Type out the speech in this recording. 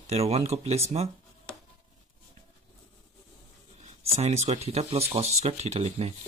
तर 1 को प्लेसमा sin square theta plus cos square theta लेख्ने।